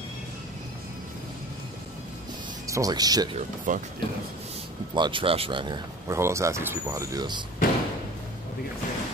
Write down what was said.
It smells like shit here. What the fuck? Yeah, it does. A lot of trash around here. Wait, hold on. Let's ask these people how to do this. I think it's